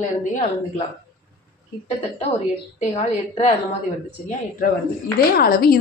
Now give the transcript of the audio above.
இருந்தே அளந்துக்கலாம். கிட்டத்தட்ட ஒரு 8.25 8.5 அந்த மாதிரி வருது. சரியா? 8.5 வருது. இதே அளவு.